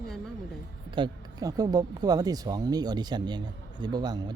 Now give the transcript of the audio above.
ไงมามื้อใด ก็คือบ่คือว่าวันที่2มีออดิชั่นอิหยังนะสิบ่ว่างวัน